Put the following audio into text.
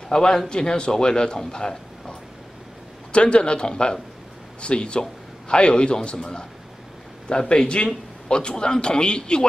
台湾今天所谓的统派啊，真正的统派是一种，还有一种什么呢？在北京，我主张统一，一国。